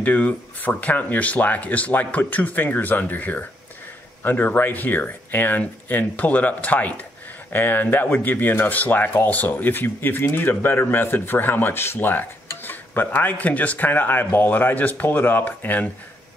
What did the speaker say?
Do for counting your slack is like put two fingers under here, under right here, and pull it up tight. And that would give you enough slack also if you need a better method for how much slack. But I can just kind of eyeball it. I just pull it up and